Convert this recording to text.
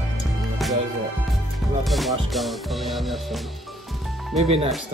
And that does it. Nothing much going for me on this one. Maybe next time.